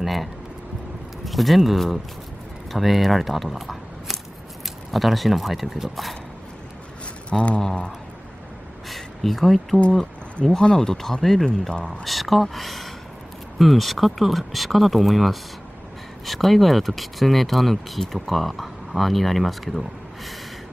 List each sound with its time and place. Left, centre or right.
0.0 s speech: centre
7.3 s speech: centre
8.8 s a sound: centre
10.4 s speech: left; by 19.8 s centre